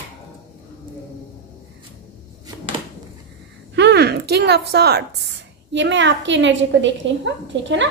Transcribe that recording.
King of swords, ये मैं आपकी एनर्जी को देख रही हूँ, ठीक है ना।